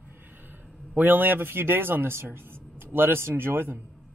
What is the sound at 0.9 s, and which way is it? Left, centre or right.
Speech, right.